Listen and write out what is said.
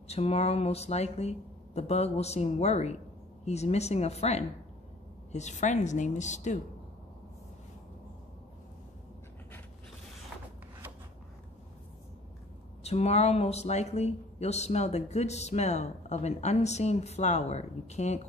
Tomorrow, most likely, the bug will seem worried. He's missing a friend. His friend's name is Stu. Tomorrow, most likely, you'll smell the good smell of an unseen flower you can't